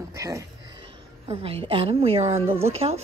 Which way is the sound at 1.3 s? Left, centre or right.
Centre.